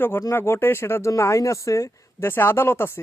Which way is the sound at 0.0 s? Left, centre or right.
Left.